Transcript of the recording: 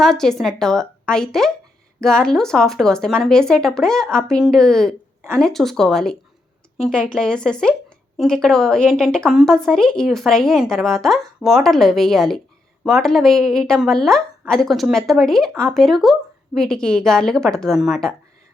చేసినట్టు అయితే గారెలు సాఫ్ట్గా వస్తాయి. మనం వేసేటప్పుడే ఆ పిండి అనేది చూసుకోవాలి. ఇంకా ఇట్లా వేసేసి ఇంక ఇక్కడ ఏంటంటే కంపల్సరీ ఇవి ఫ్రై అయిన తర్వాత వాటర్లో వేయాలి. వాటర్లో వేయటం వల్ల అది కొంచెం మెత్తబడి ఆ పెరుగు వీటికి గారెలుగా పడుతుంది అనమాట.